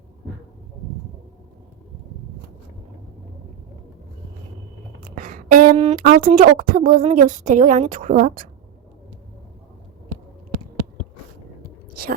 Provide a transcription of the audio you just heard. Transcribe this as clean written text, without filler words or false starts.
6. Okta boğazını gösteriyor. Yani Truvat.